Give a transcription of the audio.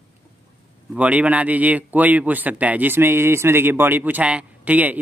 बड़ी बना दीजिए, कोई भी पूछ सकता है। जिसमें इसमें देखिए बड़ी पूछा है, ठीक है।